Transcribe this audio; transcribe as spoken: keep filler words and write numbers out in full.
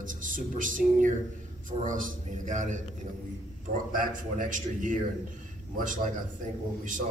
It's a super senior for us. I mean, a guy that, you know, we brought back for an extra year, and much like I think what we saw.